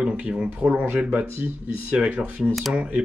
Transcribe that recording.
Donc ils vont prolonger le bâti ici avec leur finition et